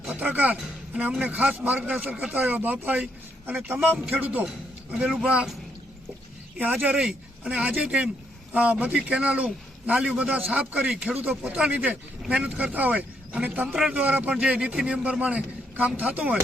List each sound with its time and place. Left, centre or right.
0.1 s a man's voice: right
6.6 s a man's voice: right
10.8 s a man's voice: centre
11.2 s a man's voice: right